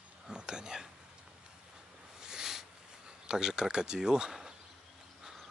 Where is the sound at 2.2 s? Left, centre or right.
Centre.